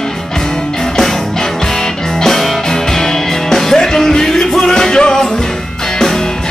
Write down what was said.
Had to leave you for the darling.